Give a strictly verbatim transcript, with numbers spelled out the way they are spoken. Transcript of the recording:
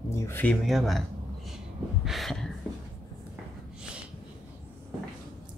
Như phim ấy các bạn.